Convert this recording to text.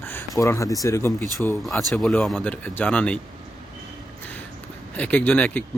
কোরআন হাদিসে এরকম কিছু আছে বলেও আমাদের জানা নেই। এক একজনে এক এক।